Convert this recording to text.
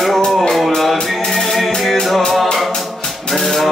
La vida.